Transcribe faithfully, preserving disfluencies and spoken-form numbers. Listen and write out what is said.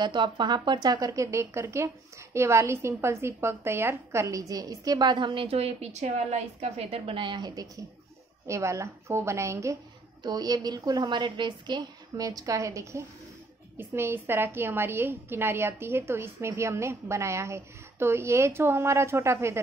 तो आप वहाँ पर जा करके देख करके ये वाली सिंपल सी पग तैयार कर लीजिए। इसके बाद हमने जो ये पीछे वाला इसका फेदर बनाया है, देखिए ये वाला वो बनाएंगे। तो ये बिल्कुल हमारे ड्रेस के मैच का है। देखिए इसमें इस तरह की हमारी ये किनारी आती है, तो इसमें भी हमने बनाया है। तो ये जो हमारा छोटा फेदर।